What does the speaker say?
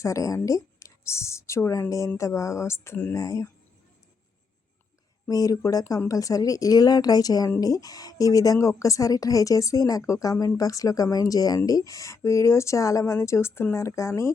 సరే అండి. చూడండి ఎంత బాగా వస్తున్నాయో. మీరు కూడా కంపల్సరీ ఇలా ట్రై చేయండి. ఈ విధంగా ఒక్కసారి ట్రై చేసి నాకు కామెంట్ బాక్స్లో కమెంట్ చేయండి. వీడియోస్ చాలామంది చూస్తున్నారు కానీ.